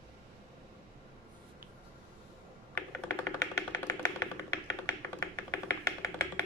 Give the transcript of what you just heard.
(no speech)